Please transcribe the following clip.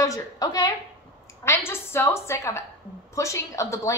Okay? I'm just so sick of pushing of the blame.